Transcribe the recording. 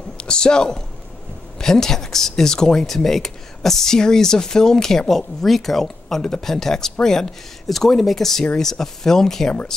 So, Pentax is going to make a series of film cameras. Well, Ricoh, under the Pentax brand, is going to make a series of film cameras.